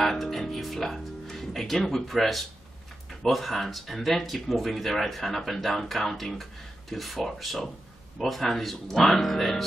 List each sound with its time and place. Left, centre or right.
0.0 s speech: centre